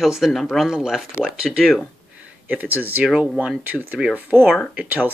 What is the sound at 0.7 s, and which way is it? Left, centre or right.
Speech, centre.